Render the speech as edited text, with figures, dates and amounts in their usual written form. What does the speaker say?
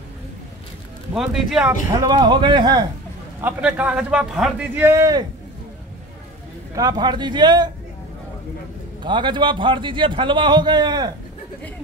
बोल दीजिए आप हलवा हो गए हैं, अपने कागजवा फाड़ दीजिए। का फाड़ दीजिए? कागजवा फाड़ दीजिए, फलवा हो गए हैं।